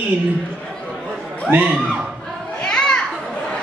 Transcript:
Men.